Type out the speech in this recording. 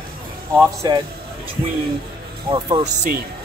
Offset between our first seam.